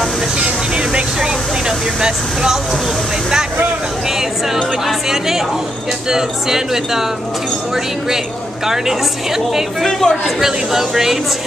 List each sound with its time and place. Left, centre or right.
0.4 s vehicle: centre
2.0 s speech: centre
4.8 s music: centre
6.0 s speech: centre
9.8 s speech: centre
10.4 s speech: centre